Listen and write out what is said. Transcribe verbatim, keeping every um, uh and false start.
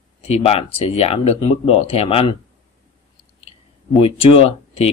thì bạn sẽ giảm được mức độ thèm ăn. Buổi trưa thì.